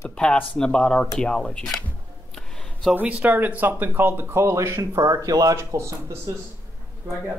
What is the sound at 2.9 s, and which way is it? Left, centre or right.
Speech, right.